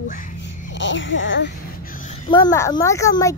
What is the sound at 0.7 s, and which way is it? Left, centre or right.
Speech, left.